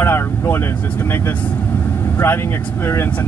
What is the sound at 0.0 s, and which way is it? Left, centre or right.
Vehicle, left.